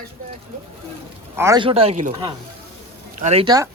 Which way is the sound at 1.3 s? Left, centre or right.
Centre.